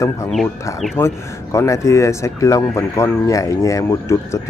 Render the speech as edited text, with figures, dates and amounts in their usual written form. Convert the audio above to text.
Tầm khoảng 1 tháng thôi. Con này thì sách lông vẫn còn nhảy nhẹ một chút, rất.